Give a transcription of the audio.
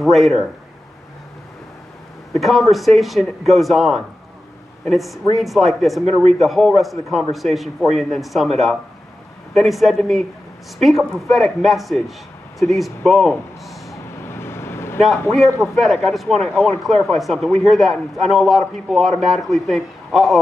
Greater. The conversation goes on, and it reads like this. I'm going to read the whole rest of the conversation for you and then sum it up. Then he said to me, speak a prophetic message to these bones. Now, we hear prophetic. I want to clarify something. We hear that, and I know a lot of people automatically think, uh-oh,